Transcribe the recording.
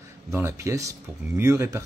dans la pièce pour mieux répartir.